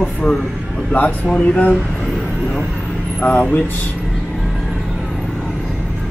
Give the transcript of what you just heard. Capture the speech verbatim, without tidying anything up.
For a Black Swan event, you know, uh, which.